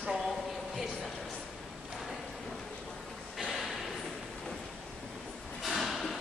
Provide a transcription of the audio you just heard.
Control pitch centers.